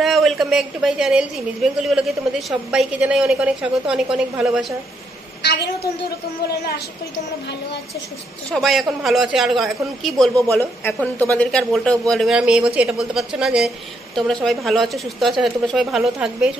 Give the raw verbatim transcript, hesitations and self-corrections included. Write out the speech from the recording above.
Welcome back to my channel Jimi's Bengali ব্লগে তোমাদের সবাইকে জানাই অনেক অনেক স্বাগত, অনেক অনেক ভালোবাসা। আগের মতন তো ওরকম বলে না, আশা করি তোমরা ভালো আছো, সুস্থ। সবাই এখন ভালো আছে। আর এখন কি বলবো বলো, এখন তোমাদেরকে আর বলতে বলবে না। মেয়ে বলছে এটা বলতে পারছো না যে তোমরা সবাই ভালো আছো, সুস্থ আছো, তোমরা সবাই ভালো থাকবে।